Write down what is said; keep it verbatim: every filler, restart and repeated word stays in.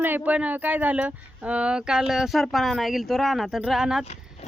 नाही पण काय झालं, अं, काल सरपणा नाही गेलतो रानात आणि रानात.